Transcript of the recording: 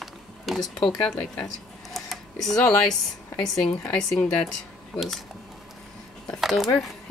You just poke out like that. This is all icing that was left over.